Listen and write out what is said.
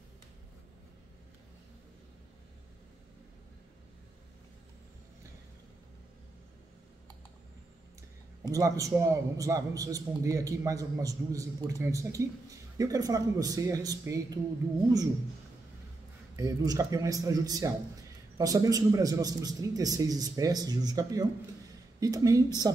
Vamos lá, pessoal, vamos lá, vamos responder aqui mais algumas dúvidas importantes aqui. Eu quero falar com você a respeito do uso do usucapião extrajudicial. Nós sabemos que no Brasil nós temos 36 espécies de usucapião e também sabemos